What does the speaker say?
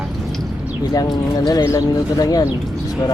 Ilang minuto lang yan.